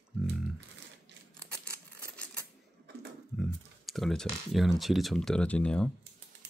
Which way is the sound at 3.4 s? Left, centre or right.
Centre.